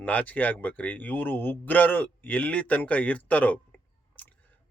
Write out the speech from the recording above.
ನಾಚಿಕೆ ಆಗ್ಬೇಕ್ರಿ. ಇವರು ಉಗ್ರರು ಎಲ್ಲಿ ತನಕ ಇರ್ತಾರೋ.